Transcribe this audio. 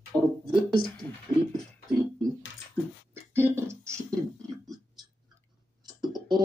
Of this briefing to pay tribute to all.